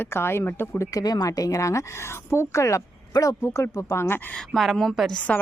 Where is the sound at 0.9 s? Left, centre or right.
Left.